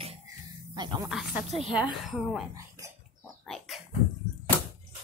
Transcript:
Like, I stepped it here and I went like.